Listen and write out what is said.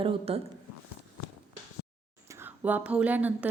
होतात. वाफवल्यानंतर.